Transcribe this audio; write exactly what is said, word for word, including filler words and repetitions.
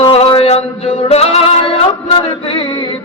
নয়ন জুড়ায় আপনার।